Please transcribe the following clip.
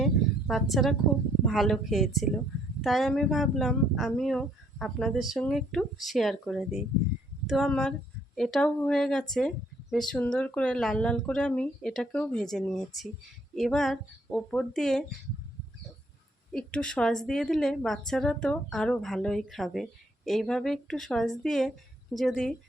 বাচ্চারা খুব ভালো খেয়েছিল, তাই আমি ভাবলাম আমিও আপনাদের সঙ্গে একটু শেয়ার করে দিই। তো আমার এটাও হয়ে গেছে, বেশ সুন্দর করে লাল লাল করে আমি এটাকেও ভেজে নিয়েছি। এবার ওপর দিয়ে একটু সস দিয়ে দিলে বাচ্চারা তো আরও ভালোই খাবে। এইভাবে একটু সস দিয়ে যদি।